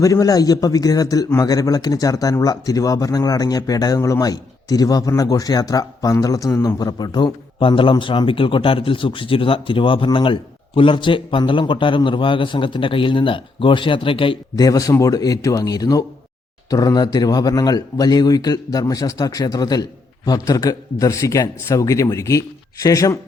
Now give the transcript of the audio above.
ശബരിമല അയ്യപ്പ വിഗ്രഹത്തിൽ മകരവിളക്കിന് ചാർത്താനുള്ള തിരുവാഭരണങ്ങളടങ്ങിയ പേടകങ്ങളുമായി തിരുവാഭരണ ഘോഷയാത്ര പന്തളത്തു നിന്നും പുറപ്പെട്ടു. പന്തളം ശ്രാമ്പിക്കൽ കൊട്ടാരത്തിൽ സൂക്ഷിച്ചിരുന്ന തിരുവാഭരണങ്ങൾ പുലർച്ചെ പന്തളം കൊട്ടാരം നിർവാഹക സംഘത്തിന്റെ കയ്യിൽ നിന്ന് ഘോഷയാത്രയ്ക്കായി ദേവസ്വം ബോർഡ് ഏറ്റുവാങ്ങിയിരുന്നു. തുടർന്ന് തിരുവാഭരണങ്ങൾ വലിയ കോയിക്കൽ ധർമ്മശാസ്താ ക്ഷേത്രത്തിൽ ഭക്തർക്ക് ദർശിക്കാൻ സൗകര്യമൊരുക്കി. ശേഷം